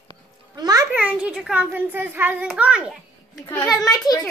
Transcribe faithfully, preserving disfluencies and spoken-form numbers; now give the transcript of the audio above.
My parent-teacher conferences hasn't gone yet. Because, because my teacher.